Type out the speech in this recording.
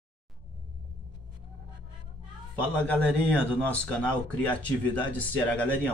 Fala galerinha do nosso canal Criatividade Ceará. Galerinha,